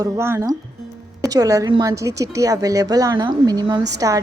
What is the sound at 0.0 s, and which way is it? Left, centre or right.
A woman's voice, centre.